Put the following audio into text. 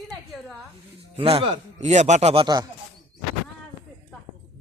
না, ইয়া বাটা বাটা।